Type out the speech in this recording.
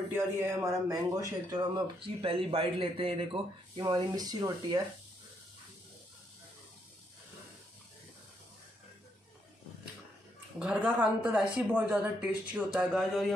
रोटी और ये है हमारा मैंगो शेक। चलो हम अपनी पहली बाइट लेते हैं। देखो ये हमारी मिस्सी रोटी है। घर का खाना तो वैसे ही बहुत ज़्यादा टेस्टी होता है गाइस। और ये।